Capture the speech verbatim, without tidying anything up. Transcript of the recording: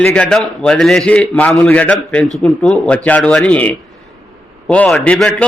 గడ్డం వదిలేసి మామూలు గడ్డం పెంచుకుంటూ వచ్చాడు అని ఓ డిబేట్లో.